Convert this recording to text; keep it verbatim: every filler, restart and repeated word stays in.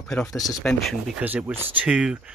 Put off the suspension because it was too